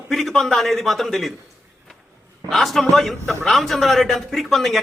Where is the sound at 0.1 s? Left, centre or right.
Centre.